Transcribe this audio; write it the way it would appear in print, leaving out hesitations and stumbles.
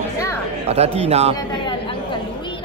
Patatina. La dai anche a lui.